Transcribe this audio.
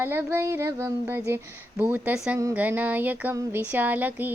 कालभैरवं भजे. भूतसङ्गनायकं विशालकी.